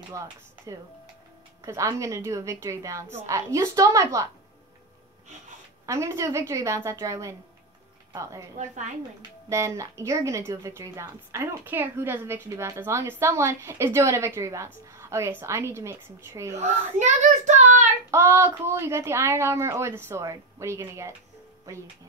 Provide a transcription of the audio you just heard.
Blocks, too. Because I'm going to do a victory bounce. You stole my block! I'm going to do a victory bounce after I win. Oh, there it is. What if I win? Then you're going to do a victory bounce. I don't care who does a victory bounce as long as someone is doing a victory bounce. Okay, so I need to make some trades. Nether star! Oh, cool. You got the iron armor or the sword. What are you going to get? What are you going to get?